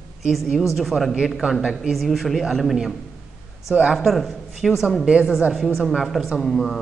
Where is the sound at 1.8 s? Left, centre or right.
Centre.